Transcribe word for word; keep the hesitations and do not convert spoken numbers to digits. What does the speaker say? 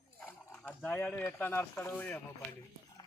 ఆ దయాడు ఎట్లా నడుస్తాడో ఏమో బండి.